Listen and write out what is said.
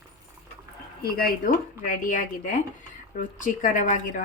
ಈಗ ಇದು ರೆಡಿಯಾಗಿದೆ, ರುಚಿಕರವಾಗಿರೋ.